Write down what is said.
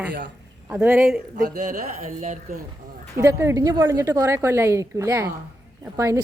അതുവരെ എല്ലാവർക്കും ഇതൊക്കെ ഇടിഞ്ഞു പൊളിഞ്ഞിട്ട് കുറേ കൊല്ലമായിരിക്കും അല്ലേ? അപ്പം അതിന്.